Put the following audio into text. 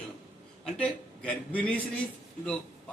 అంటే గర్భిణీ స్త్రీలో.